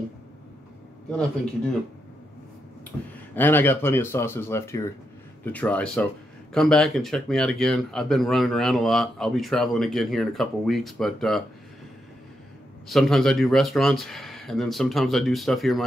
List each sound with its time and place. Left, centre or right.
3.3 s speech: centre
12.8 s speech: centre